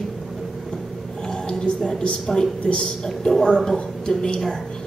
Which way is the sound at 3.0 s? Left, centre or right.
Centre.